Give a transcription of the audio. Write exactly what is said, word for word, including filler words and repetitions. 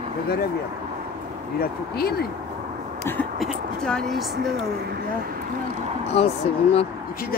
Veremiyorum. Lira çok. Değil mi? Bir tane iyisinden alalım ya. Al Sevim al. İki.